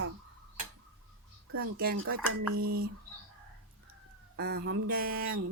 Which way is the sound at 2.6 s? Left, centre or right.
Right.